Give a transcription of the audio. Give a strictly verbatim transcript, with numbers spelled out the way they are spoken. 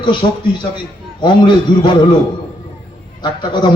শক্তি হিসাবে কংগ্রেস দুর্বল হলো। একটা কথা।